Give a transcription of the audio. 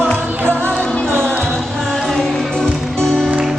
รักมาให้